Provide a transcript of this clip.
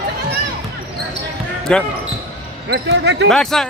Yep. Back door, back door. Backside.